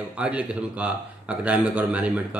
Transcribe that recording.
Ideal किस्म का academic और मैनेजमेंट का।